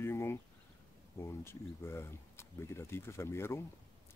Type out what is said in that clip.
Verjüngung und über vegetative Vermehrung.